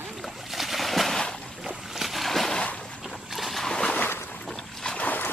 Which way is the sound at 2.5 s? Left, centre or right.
Left.